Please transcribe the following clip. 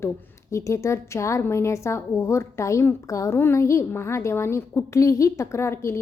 इथे तर 4 महिन्याचा ओव्हरटाईम करूनही महादेवाने कुठलीही तक्रार केली.